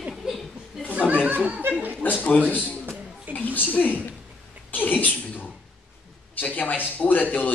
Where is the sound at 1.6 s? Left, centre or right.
Right.